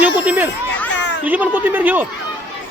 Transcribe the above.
घेऊ कोथिंबीर? तुझी पण कोथिंबीर घेऊ.